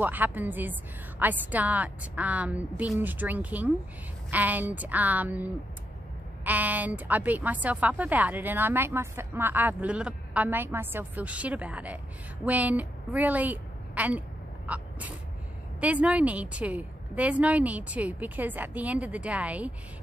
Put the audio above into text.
What happens is I start binge drinking, and I beat myself up about it, and I make myself feel shit about it, when really, and there's no need to. There's no need to, because at the end of the day,